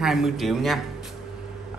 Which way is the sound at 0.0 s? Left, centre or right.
Centre.